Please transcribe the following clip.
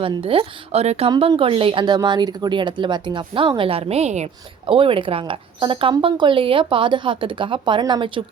வந்து ஒரு கம்பங்கொல்லை அந்த மாதிரி இருக்கக்கூடிய இடத்துல பார்த்திங்க அப்படின்னா அவங்க எல்லாருமே ஓய்வெடுக்கிறாங்க. அந்த கம்பங்கொல்லையை பாதுகாக்கிறதுக்காக பரண் அமைச்சு.